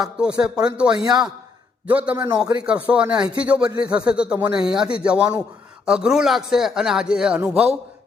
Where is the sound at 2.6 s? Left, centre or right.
Centre.